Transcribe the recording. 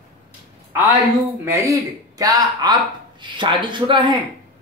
Are you married? क्या आप शादीशुदा हैं?